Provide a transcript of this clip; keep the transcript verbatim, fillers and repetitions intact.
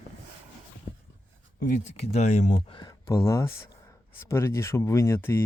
Відкидаємо палас спереді, щоб виняти.